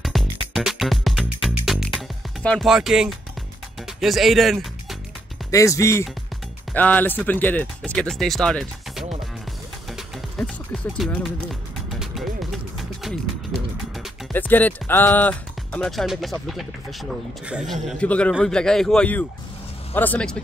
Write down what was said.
Found parking. Here's Aiden. There's V. Let's flip and get it. Let's get this day started. I don't want to. That's Soccer City right over there. Yeah, it is. That's crazy. Yeah. Let's get it. I'm gonna try and make myself look like a professional YouTuber actually. And people are gonna be like, hey, who are you? What are some expectations?